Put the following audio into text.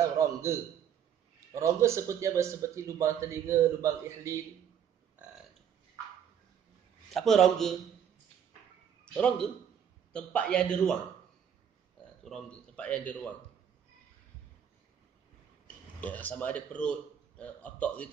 Rongga. Rongga seperti apa? Seperti lubang telinga, lubang ihlil. Apa rongga? Rongga tempat yang ada ruang. Tu rongga, tempat yang ada ruang. Ya, sama ada perut, otak kita.